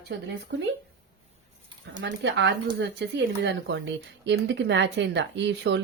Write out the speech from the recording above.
వదిలేసుకుని మనకి arm loose వచ్చేసి 8 అనుకోండి. 8కి మ్యాచ్ అయిందా ఈ షోల్డర్.